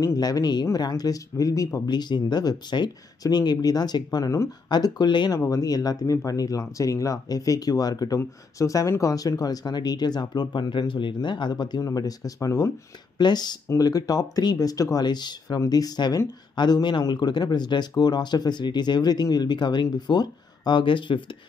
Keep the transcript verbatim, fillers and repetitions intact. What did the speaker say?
Eleven A M rank list will be publish in the website. So நீங்கள் இப்படி தான் check பண்ணணும். அதுக்குள்ளேயே நம்ம வந்து எல்லாத்தையுமே பண்ணிடலாம், சரிங்களா? எஃப்ஏக்யூவாக இருக்கட்டும். So seven constituent காலேஜ்க்கான details upload பண்ணுறேன்னு சொல்லியிருந்தேன். அதை பற்றியும் நம்ம டிஸ்கஸ் பண்ணுவோம். ப்ளஸ் உங்களுக்கு top three best college from this seven அதுவுமே நான் உங்களுக்கு கொடுக்குறேன். Plus dress code, hostel facilities, everything will be covering before August fifth.